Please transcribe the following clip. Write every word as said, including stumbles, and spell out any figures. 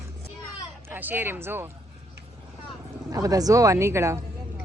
આ શેરીમાં જો, આ બધા જોવા નીકળ્યા.